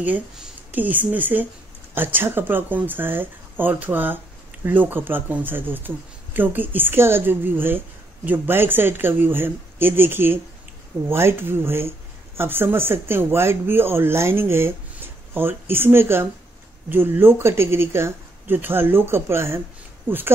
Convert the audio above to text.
कि इसमें से अच्छा कपड़ा कौन सा है और थोड़ा लो कपड़ा कौन सा है दोस्तों, क्योंकि इसका जो व्यू है, जो बैक साइड का व्यू है, ये देखिए वाइट व्यू है, आप समझ सकते हैं वाइट भी और लाइनिंग है। और इसमें का जो लो कैटेगरी का जो थोड़ा लो कपड़ा है उसका।